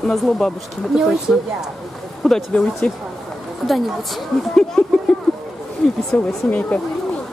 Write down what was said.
Назло бабушке, это точно. Куда тебе уйти? Куда-нибудь. Веселая семейка.